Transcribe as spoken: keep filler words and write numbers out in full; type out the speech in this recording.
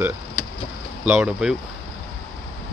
Lower the boot.